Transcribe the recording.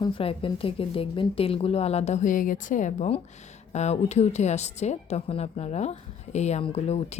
Fry pan থেকে দেখবেন তেলগুলো আলাদা হয়ে গেছে এবং উঠে উঠে আসছে, তখন আপনারা এই আমগুলো উঠিয়ে।